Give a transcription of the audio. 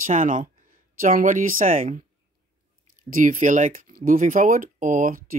Channel. John, what are you saying? Do you feel like moving forward, or do